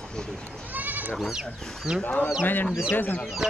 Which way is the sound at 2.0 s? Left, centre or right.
Left.